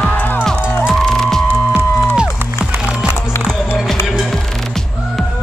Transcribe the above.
What he can do.